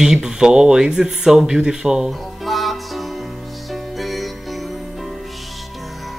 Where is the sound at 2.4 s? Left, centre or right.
Centre.